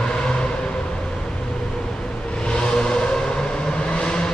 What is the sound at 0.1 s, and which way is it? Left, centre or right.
Vehicle, left.